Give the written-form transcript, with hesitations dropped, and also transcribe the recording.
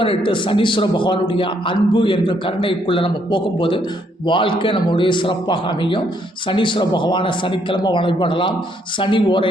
சனீஸ்வர பகவானுடைய அன்பு என்ற கருணைக்குள்ளே நம்ம போகும்போது வாழ்க்கை நம்முடைய சிறப்பாக அமையும். சனீஸ்வர பகவானை சனிக்கிழமை வழிபடலாம். சனி ஓரை.